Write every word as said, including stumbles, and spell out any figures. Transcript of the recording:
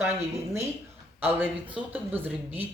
Стані війни, але відсоток безробіття.